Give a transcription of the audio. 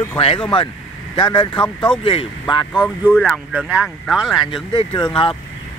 Sức khỏe của mình, cho nên không tốt gì, bà con vui lòng đừng ăn. Đó là những cái trường hợp.